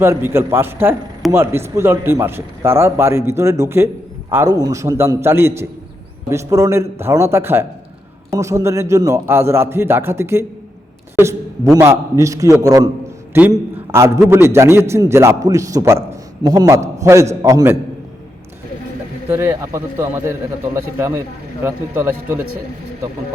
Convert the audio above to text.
বিকেল 5টায় বোমা disposal team আসে। তারা বাড়ির ভিতরে ঢুকে আরও অনুসন্ধান চালিয়েছে। বিস্ফোরণের ধারণা থাকায় অনুসন্ধানের জন্য আজ রাতে ঢাকা থেকে বোমা নিষ্ক্রিয়করণ টিম আসবে বলে জানিয়েছেন জেলা পুলিশ সুপার মোহাম্মদ ফয়েজ আহমেদ। ভিতরে আপাতত আমাদের একটা তল্লাশি, প্রাথমিক তল্লাশি চলেছে। তখন।